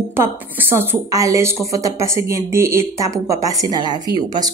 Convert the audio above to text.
Ou pap santi w alèz, konfòtab paske gen de etap ou pa pase nan lavi w. Paske.